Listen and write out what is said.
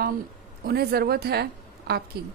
उन्हें ज़रूरत है आपकी।